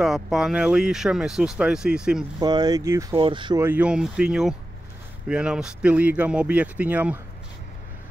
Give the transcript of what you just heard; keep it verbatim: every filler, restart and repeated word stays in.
Tā panelīša mēs uztaisīsim baigi foršo jumtiņu vienam stilīgam objektiņam.